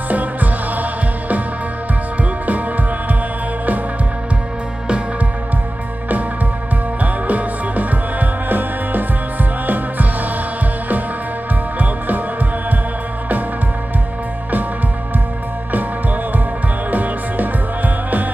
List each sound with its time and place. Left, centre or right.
0.1 s music: right
7.0 s music: right
16.9 s music: right